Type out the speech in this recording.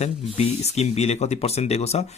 B, scheme बीले कति percent दिएको छ?